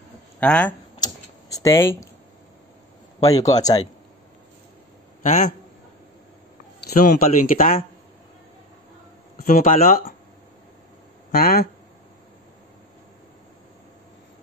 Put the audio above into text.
Ha? Stay. Why you go outside? Ha? Gusto mong paluin kita? Gusto mo palo? Ha?